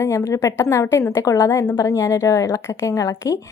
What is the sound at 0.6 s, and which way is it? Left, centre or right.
A woman's voice, left.